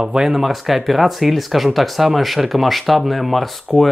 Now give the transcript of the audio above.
Военно-морская операция или, скажем так, самое широкомасштабное морское